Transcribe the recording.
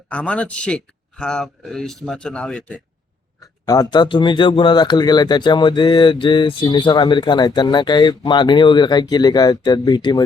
अमानत शेख हा इसमाचं नाव येते. आता तुम्ही जे गुन्हा दाखल केलाय त्याच्यामध्ये जे सिनेस्टार आमिर खान आहे त्यांना काही मागणी वगैरे काही केली का त्या भेटीमध्ये?